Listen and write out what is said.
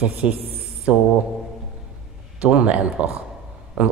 Das ist so dumm einfach und